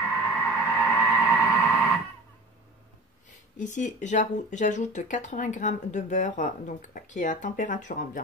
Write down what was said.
Ici, j'ajoute 80 g de beurre donc, qui est à température ambiante.